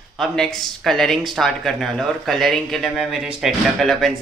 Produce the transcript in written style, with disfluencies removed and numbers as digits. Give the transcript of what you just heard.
अब next colouring start करने वाला हूँ और कलरिंग के लिए मैं मेरे Staedtler colour pencil.